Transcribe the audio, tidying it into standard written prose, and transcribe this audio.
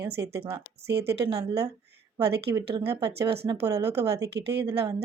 சேர்த்துக்கலாம். சேர்த்துட்டு நல்லா வதக்கி விட்டுருங்க. பச்சை வாசனை போகிற அளவுக்கு வதக்கிட்டு இதில் வந்து.